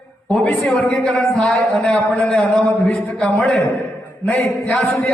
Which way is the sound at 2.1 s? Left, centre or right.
Centre.